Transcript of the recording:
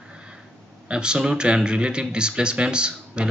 Absolute and relative displacements,